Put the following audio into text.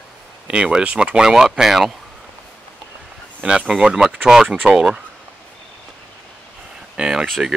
Anyway, this is my 20 watt panel, and that's going to go into my charge controller. And like I said,